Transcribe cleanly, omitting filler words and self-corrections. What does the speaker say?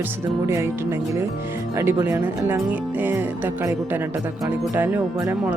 പൊരിച്ചതും കൂടി ആയിട്ടുണ്ടെങ്കിൽ അടിപൊളിയാണ്. അല്ലെങ്കിൽ തക്കാളി കൂട്ടാൻ കേട്ടോ. തക്കാളി കൂട്ടാനും അതുപോലെ മുളക്.